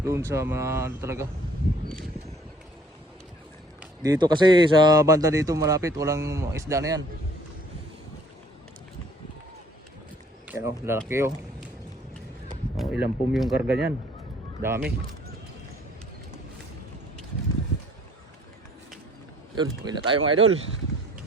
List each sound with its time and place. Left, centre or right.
0.0 s speech: centre
4.0 s speech: centre
10.5 s speech: centre
12.7 s speech: centre
19.5 s speech: centre
20.1 s speech: right